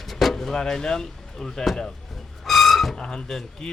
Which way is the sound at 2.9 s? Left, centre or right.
Centre.